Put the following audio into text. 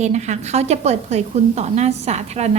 นะคะ เขาจะเปิดเผยคุณต่อหน้าสาธารณ